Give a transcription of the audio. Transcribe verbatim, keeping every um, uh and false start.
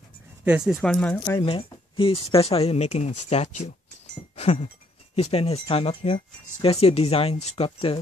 There's this one man I met. He specializes in making a statue. He spent his time up here. There's your design sculptor.